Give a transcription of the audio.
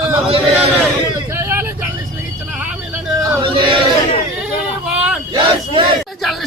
చేయాలి జర్నలిస్టులకు ఇచ్చిన హామీలను. We want.